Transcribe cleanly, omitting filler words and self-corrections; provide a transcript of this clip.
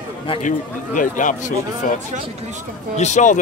You're absolutely fucked. You saw the